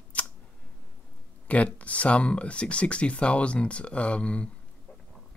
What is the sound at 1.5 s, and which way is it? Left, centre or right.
Speech, left.